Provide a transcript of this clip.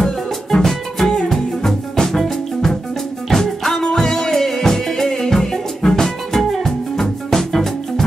For you. I'm away.